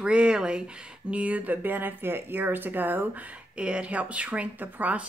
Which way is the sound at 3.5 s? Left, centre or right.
Centre.